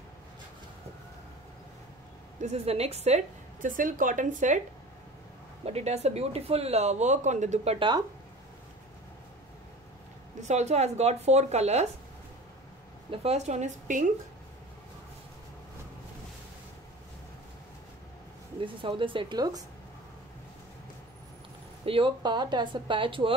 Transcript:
This is the next set. It's a silk cotton set, but it has a beautiful work on the dupatta. This also has got four colors. The first one is pink. This is how the set looks. The yoke part has a patchwork.